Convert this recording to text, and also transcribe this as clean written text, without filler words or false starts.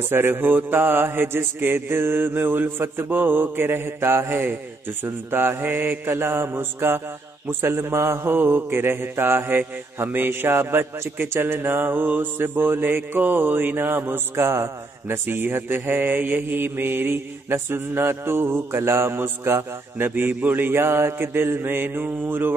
असर होता है जिसके दिल में उल्फत बो के रहता है, जो सुनता है कलाम उसका मुसलमान हो के रहता है। हमेशा बच के चलना उस बोले कोई नाम उसका, नसीहत है यही मेरी न सुनना तू कलाम उसका। नबी बुढ़िया के दिल में नूर।